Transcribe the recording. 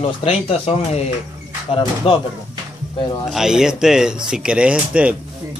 Los 30 son para los dos, ¿verdad? Pero así ahí si querés.